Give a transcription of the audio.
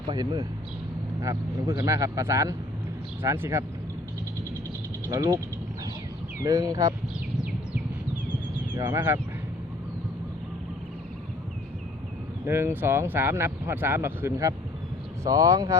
บ่เห็นมือ นะครับยกมือขึ้นมาครับประสาน ประสานสิครับ แล้วลุก หนึ่งครับ ย่อมาครับ หนึ่งสองสามนับฮอดสามมาขึ้นครับ สองครับ